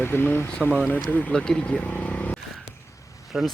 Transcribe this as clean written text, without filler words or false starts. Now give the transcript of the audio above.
ഇന്ന് സമാധാനമായിട്ട് വീട്ടിലൊക്കെ ഇരിക്കുക ഫ്രണ്ട്സ്.